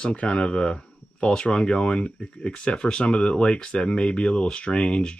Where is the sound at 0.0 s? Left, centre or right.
Left.